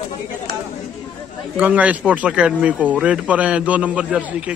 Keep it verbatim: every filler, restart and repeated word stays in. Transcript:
Ganga sports academy को। Red पर हैं दो नंबर जर्सी के।